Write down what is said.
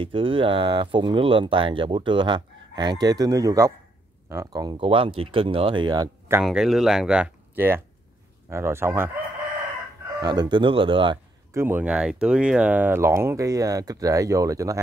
Cứ phun nước lên tàn vào buổi trưa ha, hạn chế tưới nước vô gốc. Đó, còn cô bác anh chị cưng nữa thì căng cái lưới lan ra che rồi xong ha. Đừng tưới nước là được rồi. Cứ 10 ngày tưới lõng cái kích rễ vô là cho nó.